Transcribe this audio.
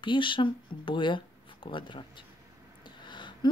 Пишем b в квадрате.